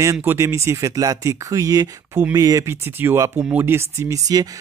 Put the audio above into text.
Kote misye fèt la te kriye pou meyè pitit yo a, pou modesti misye.